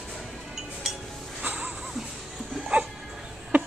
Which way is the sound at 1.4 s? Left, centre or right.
Right.